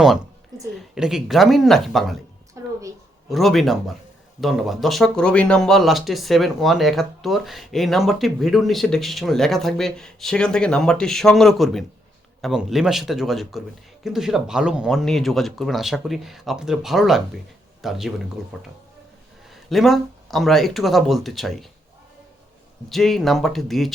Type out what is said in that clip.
1। জি। এটা কি গ্রামীণ নাকি বাঙালি? রবি। রবি নাম্বার। ধন্যবাদ দর্শক, রবি নাম্বার লাস্টে 7171। এই নাম্বারটি ভিডিওর নিচে ডেসক্রিপশনে লেখা থাকবে, সেখান থেকে নাম্বারটি সংগ্রহ করবেন এবং লিমার সাথে যোগাযোগ করবেন, কিন্তু সেটা ভালো মন নিয়ে যোগাযোগ করবেন। আশা করি আপনাদের ভালো লাগবে তার জীবনের গল্পটা। লিমা, আমরা একটু কথা বলতে চাই, যেই নাম্বারটি দিয়েছি।